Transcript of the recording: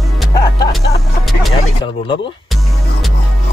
Yandex sana burladi.